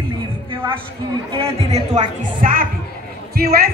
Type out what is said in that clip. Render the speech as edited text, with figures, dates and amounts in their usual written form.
Livro, eu acho que quem é diretor aqui sabe que o